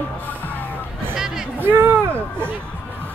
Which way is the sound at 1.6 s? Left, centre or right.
Right.